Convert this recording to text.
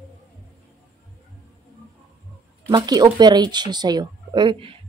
Maki-operate siya sa'yo. Or